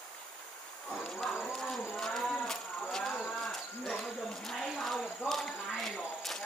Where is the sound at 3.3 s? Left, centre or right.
Centre.